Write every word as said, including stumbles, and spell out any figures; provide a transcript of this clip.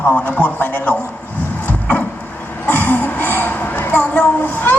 ทองนะพูดไปในหลง จ้าลุง